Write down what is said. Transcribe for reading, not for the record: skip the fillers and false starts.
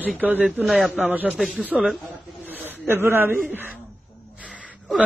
শিক্ষাও যেহেতু নাই, আপনি আমার সাথে একটু চলেন। এরপরে আমি।